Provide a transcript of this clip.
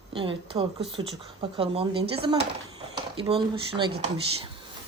Evet, torku sucuk. Bakalım onu deneyeceğiz ama İbo'nun hoşuna gitmiş.